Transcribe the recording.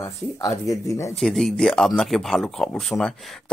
রাশি আজকের দিনে যে দিক দিয়ে আপনাকে ভালো খবর শোনায়।